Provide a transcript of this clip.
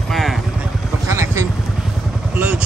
បាទសំខាន់អ្នកឃើញភ្លើង។